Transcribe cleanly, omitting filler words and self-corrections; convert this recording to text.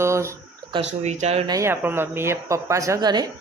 તો કશું વિચાર્યું નહીં. આપણા મમ્મી પપ્પા છે ઘરે.